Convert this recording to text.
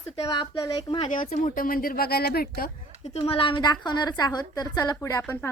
तेव्हा आपल्याला एक महादेवाचं मोठं मंदिर बघायला भेटतं, ते तुम्हाला आम्ही दाखवणारच आहोत. तर चला पुढे आपण पाहू.